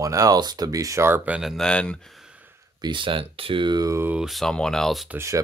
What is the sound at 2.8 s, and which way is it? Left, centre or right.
Speech, right.